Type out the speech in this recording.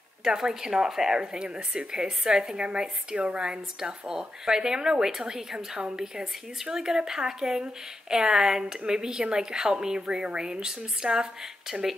Definitely cannot fit everything in the suitcase, so I think I might steal Ryan's duffel. But I think I'm gonna wait till he comes home because he's really good at packing and maybe he can like help me rearrange some stuff to